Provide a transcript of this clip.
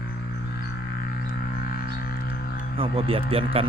เฮาบ่เบียดเบียนกัน